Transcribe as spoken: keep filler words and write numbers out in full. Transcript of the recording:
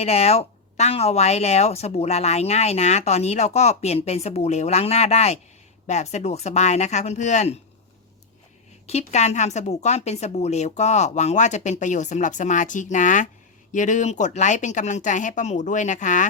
แล้วตั้งเอาไว้แล้วสบู่ละลายง่ายนะ ตอนนี้เราก็เปลี่ยนเป็นสบู่เหลวล้างหน้าได้ แบบสะดวกสบายนะคะเพื่อนๆ คลิปการทำสบู่ก้อนเป็นสบู่เหลวก็หวังว่าจะเป็นประโยชน์สำหรับสมาชิกนะ อย่าลืมกดไลค์เป็นกำลังใจให้ป้าหมูด้วยนะคะ